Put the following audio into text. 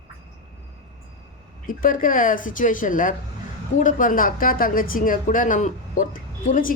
இப்போ இருக்கிற சுச்சுவேஷனில் கூட பிறந்த அக்கா தங்கச்சிங்க கூட நம் புரிஞ்சு.